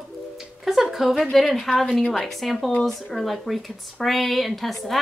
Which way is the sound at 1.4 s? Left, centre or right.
Centre.